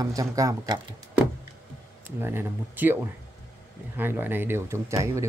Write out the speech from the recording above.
500k một cặp này. Loại này là 1 triệu này. Hai loại này đều chống cháy và đều.